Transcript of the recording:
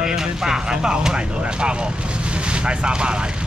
200来150来，来150，来300来。